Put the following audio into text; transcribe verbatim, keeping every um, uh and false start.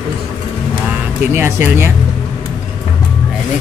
Nah, gini hasilnya. Nah, ini.